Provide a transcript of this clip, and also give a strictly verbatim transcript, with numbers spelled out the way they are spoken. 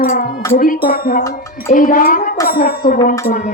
হরি কথা, এই রাম কথা শ্রবণ করবেন।